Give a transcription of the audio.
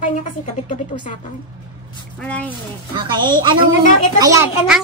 Kanya kasi kabit-kabit usapan. Wala, hindi. Okay, anong Ano daw, ito ayan, ano, ang